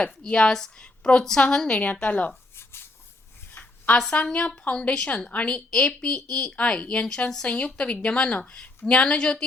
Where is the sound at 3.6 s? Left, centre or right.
Left.